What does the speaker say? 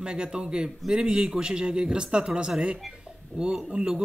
मैं कहता हूँ कि मेरी भी यही कोशिश है कि एक रास्ता थोड़ा सा रहे वो उन लोगों।